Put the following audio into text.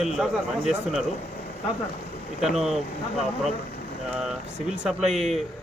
Run చేస్తున్నారు. ఇతను civil supply.